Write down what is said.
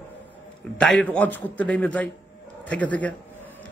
Direct ওয়াজ করতে নেমে যায় থেকে থেকে।